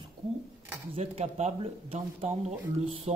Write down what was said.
Jusqu'où vous êtes capable d'entendre le son.